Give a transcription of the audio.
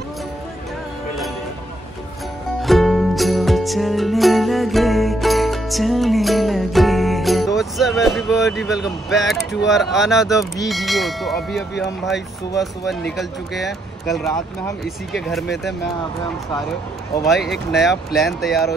हम जो चलने लगे, चलने लगे हैं। तो what's up everybody, welcome back to our another video। तो अभी अभी हम भाई सुबह सुबह निकल चुके हैं। कल रात में हम इसी के घर में थे, मैं यहाँ पे हम सारे, और भाई एक नया प्लान तैयार हो।